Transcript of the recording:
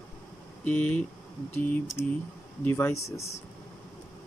ADB devices.